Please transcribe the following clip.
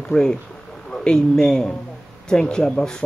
Pray. Amen. Thank you, Abba.